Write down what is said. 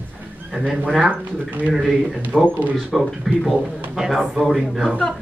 And then went out into the community and vocally spoke to people about voting no.